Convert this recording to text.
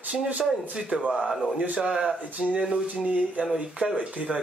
新入社員については入社1、2年のうちに1回は行っていただ